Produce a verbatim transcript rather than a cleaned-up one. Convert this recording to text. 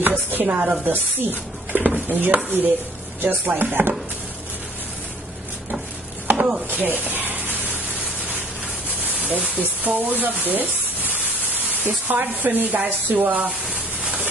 Just came out of the sea. And you just eat it just like that. Okay. Let's dispose of this. It's hard for me, guys, to uh,